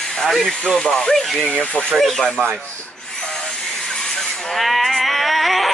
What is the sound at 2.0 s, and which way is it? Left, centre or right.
Speech, centre.